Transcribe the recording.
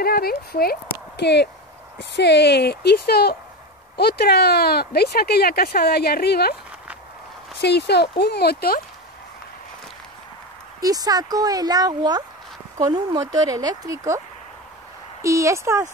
Grave fue que se hizo otra, ¿veis aquella casa de allá arriba? Se hizo un motor y sacó el agua con un motor eléctrico y esta